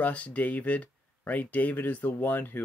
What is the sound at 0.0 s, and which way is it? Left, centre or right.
Speech, left.